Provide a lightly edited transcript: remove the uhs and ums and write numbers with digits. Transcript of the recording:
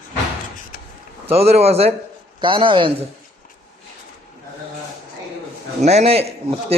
चौधरी साहेब, काय नाव आहे यांचं? नाही नाही, मग ते.